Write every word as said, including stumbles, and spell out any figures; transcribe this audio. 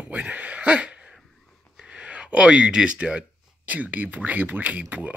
One. Huh? Oh, you just uh,